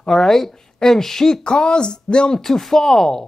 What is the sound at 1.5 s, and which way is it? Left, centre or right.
Speech, left.